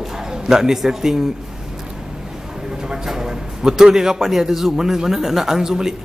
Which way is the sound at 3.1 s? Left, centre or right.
Centre.